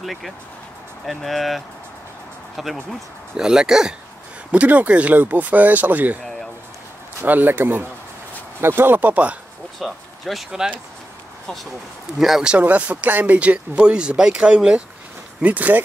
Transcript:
Likken. En gaat helemaal goed. Ja, lekker. Moet u nog een keertje lopen of is alles hier? Ja, alles. Ah, lekker man. Nou, knallen papa. Hotsa. Jasje kan uit. Gas erop. Ja, ik zou nog even een klein beetje boys erbij kruimelen. Niet te gek.